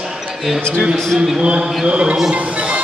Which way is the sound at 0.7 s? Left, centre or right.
Centre.